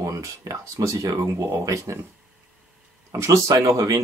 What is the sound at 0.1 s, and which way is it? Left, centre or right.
Speech, right.